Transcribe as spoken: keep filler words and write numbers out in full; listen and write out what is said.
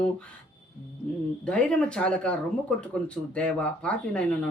ధైర్యము చాలక రొమ్ము కొట్టుకొనుచు, దేవా, పాపినైన.